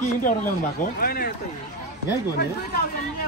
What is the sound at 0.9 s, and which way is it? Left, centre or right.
Speech, left.